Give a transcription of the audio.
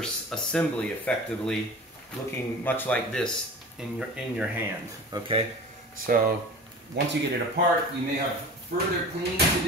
Assembly effectively looking much like this in your hand, okay? So once you get it apart, you may have further cleaning to